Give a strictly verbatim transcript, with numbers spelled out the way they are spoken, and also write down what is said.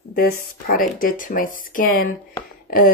This product did to my skin.